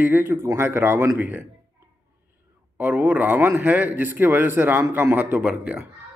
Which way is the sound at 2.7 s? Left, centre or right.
Right.